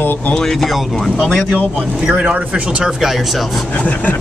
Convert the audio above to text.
Only at the old one. Only at the old one. You're an artificial turf guy yourself.